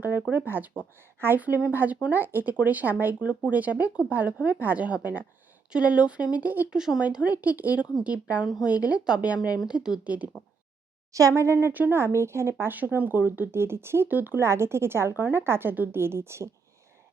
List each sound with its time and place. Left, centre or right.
0.0 s speech: right
6.7 s speech: centre
11.1 s speech: right